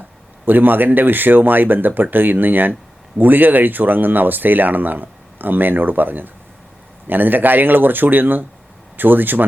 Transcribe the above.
ഒരു മകൻ്റെ വിഷയവുമായി ബന്ധപ്പെട്ട് ഇന്ന് ഞാൻ ഗുളിക കഴിച്ചുറങ്ങുന്ന അവസ്ഥയിലാണെന്നാണ് അമ്മ എന്നോട് പറഞ്ഞത്. ഞാനതിൻ്റെ കാര്യങ്ങൾ കുറച്ചുകൂടി ഒന്ന് ചോദിച്ച്.